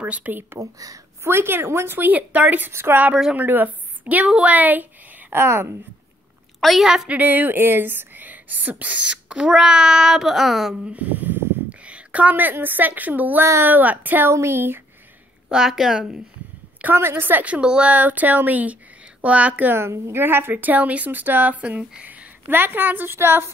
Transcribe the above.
People. If we can, once we hit 30 subscribers, I'm gonna do a giveaway. All you have to do is subscribe, comment in the section below, like tell me, like, comment in the section below, tell me, like, you're gonna have to tell me some stuff and that kinds of stuff.